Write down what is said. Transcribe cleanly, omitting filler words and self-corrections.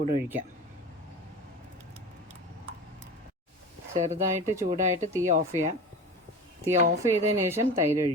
കൂടെ ഒഴിക്കാം. ചെറുതായിട്ട് ചൂടായിട്ട് തീ ഓഫ് ചെയ്യാം. തീ ഓഫ് ചെയ്തതിന് ശേഷം തൈര് ഒഴിക്കാം.